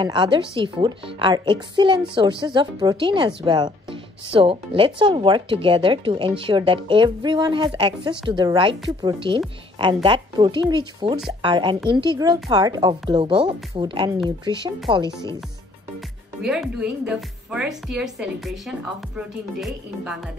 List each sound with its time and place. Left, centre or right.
0.0 s a woman's voice: centre
16.4 s speech: centre